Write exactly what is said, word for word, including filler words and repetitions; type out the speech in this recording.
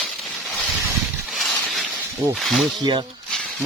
โอ้มือเคลียร์